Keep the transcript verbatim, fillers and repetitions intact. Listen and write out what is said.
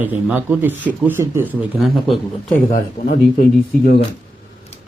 ချိန်မှာကိုး တစ် ရှစ် ကိုး ရှစ် တစ်ဆိုတဲ့ဂဏန်းနှစ်ကွက်ကိုတော့ထည့်ကစားတယ်ပေါ့နော်ဒီ frame ဒီစီကြောက။